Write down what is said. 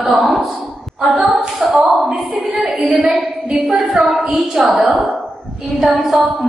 Atoms. Atoms of dissimilar element differ from each other in terms of